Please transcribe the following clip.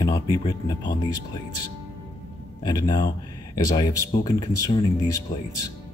Cannot be written upon these plates. And now, as I have spoken concerning these plates,